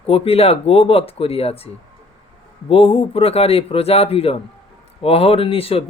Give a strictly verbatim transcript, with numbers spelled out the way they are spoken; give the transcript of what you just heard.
কপিলা গোবধ করিয়াছে। বহু প্রকারে প্রজাপীড়ন, অহর্নিশ।